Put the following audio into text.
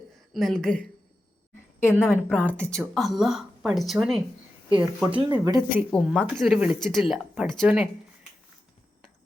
നൽക് എന്നവൻ പ്രാർത്ഥിച്ചു. അല്ലാ പഠിച്ചോനെ, എയർപോർട്ടിൽ നിന്ന് ഇവിടെ എത്തി, ഉമ്മാക്ക് ഇതുവരെ വിളിച്ചിട്ടില്ല, പഠിച്ചോനെ.